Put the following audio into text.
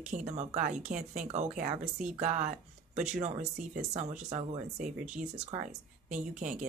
Kingdom of God. You can't think, okay, I receive God, but you don't receive his son, which is our Lord and Savior, Jesus Christ. Then you can't get